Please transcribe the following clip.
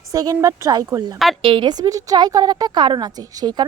Second বার try করলাম। আর এই রেসিপিটি ট্রাই করার একটা কারণ আছে, সেই কারণে।